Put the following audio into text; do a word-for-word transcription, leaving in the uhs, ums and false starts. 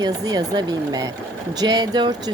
Yazı yazabilme. C dört yüz.